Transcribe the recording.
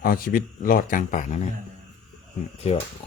เอาชีวิตรอดกลางป่านะเนี่ย ที่ว่า